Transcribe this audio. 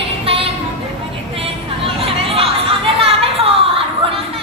เต้นไม่ได้เต้นค่ะ เวลาไม่พอค่ะทุกคน